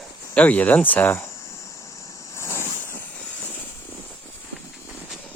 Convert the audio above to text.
R1C.